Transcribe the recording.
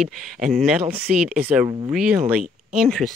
And nettle seed is a really interesting